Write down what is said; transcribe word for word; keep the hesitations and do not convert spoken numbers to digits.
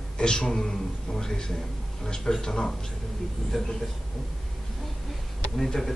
Es un, ¿cómo se dice? Un experto, no, ¿cómo se dice? Un intérprete, ¿eh? Un intérprete.